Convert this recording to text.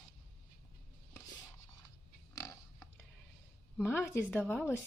Магді здавалося,